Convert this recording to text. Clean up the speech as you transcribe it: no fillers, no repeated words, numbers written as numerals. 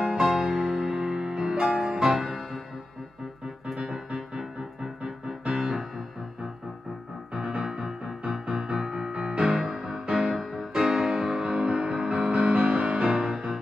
(no speech)